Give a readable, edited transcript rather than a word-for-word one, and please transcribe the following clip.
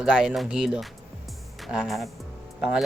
Kagaya ng hilo. Pangalawa.